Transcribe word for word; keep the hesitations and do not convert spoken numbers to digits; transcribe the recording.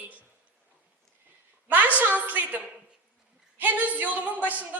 Ben şanslıydım. Henüz yolumun başında.